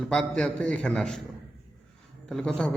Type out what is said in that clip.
বাদ দেওয়াতে এখানে আসলো, তাহলে কত হবে?